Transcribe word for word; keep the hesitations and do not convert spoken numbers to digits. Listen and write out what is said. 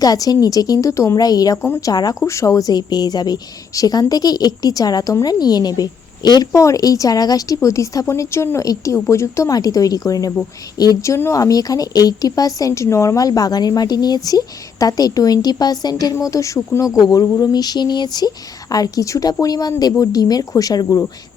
গাছের নিচে কিন্তু তোমরা এইরকম চারা খুব সহজেই পেয়ে যাবে, সেখান থেকেই একটি চারা তোমরা নিয়ে নেবে। এরপর এই চারা গাছটি প্রতিস্থাপনের জন্য একটি উপযুক্ত মাটি তৈরি করে নেব। এর জন্য আমি এখানে eighty percent normal বাগানের মাটি নিয়েছি, তাতে টোয়েন্টি পারসেন্টের মতো শুকনো গোবর গুঁড়ো মিশিয়ে নিয়েছি আর কিছুটা পরিমাণ দেব ডিমের খোসার গুঁড়ো।